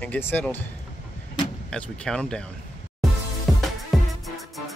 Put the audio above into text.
And get settled as we count them down.